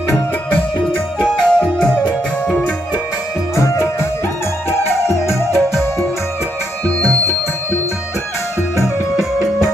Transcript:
(no speech)